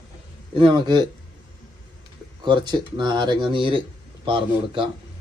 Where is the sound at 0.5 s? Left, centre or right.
Right.